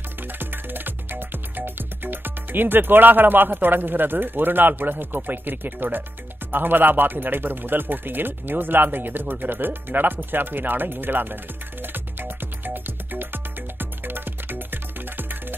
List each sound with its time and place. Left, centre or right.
0.4 s music: right
6.5 s speech: right
11.8 s music: right